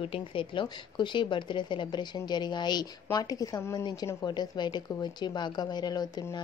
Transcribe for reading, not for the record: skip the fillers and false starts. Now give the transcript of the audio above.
Shooting సెట్లో ఖుషి birthday celebration జరిగాయి. వాటికి సంబంధించిన ఫొటోస్ బయటకు వచ్చి బాగా వైరల్ అవుతున్నాయి.